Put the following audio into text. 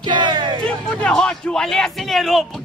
Tipo The Rock, o Ale acelerou.